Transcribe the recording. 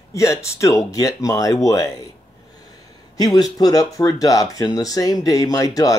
yet still get my way. He was put up for adoption the same day my daughter